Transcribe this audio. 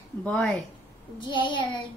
Boy. G I L L.